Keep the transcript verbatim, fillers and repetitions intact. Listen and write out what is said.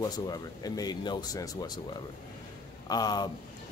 Whatsoever. It made no sense whatsoever. Um,